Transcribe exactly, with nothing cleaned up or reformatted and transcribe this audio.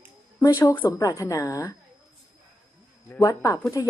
เมื่อโชคสมปรารถนา วัดป่าพุทธ